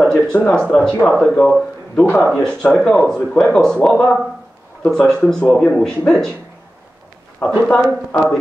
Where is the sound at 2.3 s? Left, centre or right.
Centre.